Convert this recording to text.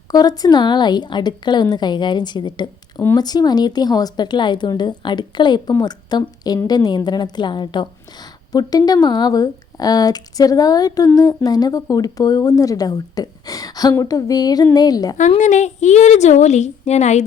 കുറച്ച് നാളായി അടുക്കള ഒന്ന് കൈകാര്യം ചെയ്തിട്ട്. ഉമ്മച്ചിയും അനിയത്തിയും ഹോസ്പിറ്റലായതുകൊണ്ട് അടുക്കള ഇപ്പം മൊത്തം എന്റെ നിയന്ത്രണത്തിലാണ് കേട്ടോ. പുട്ടിന്റെ മാവ് ചെറുതായിട്ടൊന്ന് നനവ് കൂടിപ്പോയോ എന്നൊരു ഡൗട്ട്, അങ്ങോട്ട് വീഴുന്നേ ഇല്ല. അങ്ങനെ ഈ ഒരു ജോലി ഞാൻ